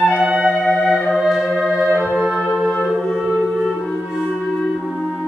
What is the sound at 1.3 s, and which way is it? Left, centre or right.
Music, centre.